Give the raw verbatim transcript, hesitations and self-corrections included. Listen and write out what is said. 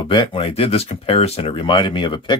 Bit. When I did this comparison, it reminded me of a picture.